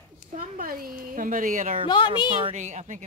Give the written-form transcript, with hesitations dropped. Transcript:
Somebody. Somebody at our party, I think.